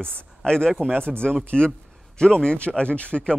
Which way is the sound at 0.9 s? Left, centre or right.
Right.